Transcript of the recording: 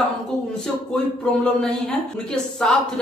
हमको उनसे कोई प्रॉब्लम नहीं है, उनके साथ।